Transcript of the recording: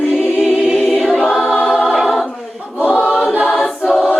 Вона.